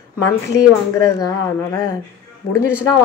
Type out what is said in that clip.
Monthly வாங்குறது தான். அதனால் முடிஞ்சிருச்சுன்னா.